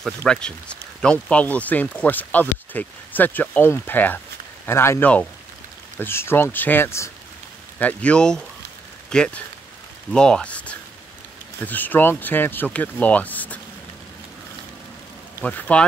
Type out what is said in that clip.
For directions. Don't follow the same course others take. Set your own path. And I know there's a strong chance that you'll get lost. There's a strong chance you'll get lost. But find